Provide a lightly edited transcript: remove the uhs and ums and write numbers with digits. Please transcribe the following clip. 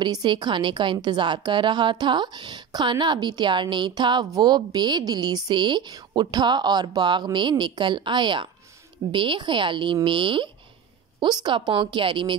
से खाने का इंतज़ार कर रहा था। खाना अभी तैयार नहीं था। वो बेदिली से उठा और बाग में निकल आया। बेख्याली में उसका पाँव क्यारी में।